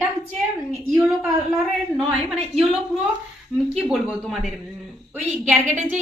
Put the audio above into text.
এটা হচ্ছে ইয়েলো কালারের নয়, মানে ইয়েলো পুরো কি বলবো তোমাদের, ওই গ্যারগেটের যে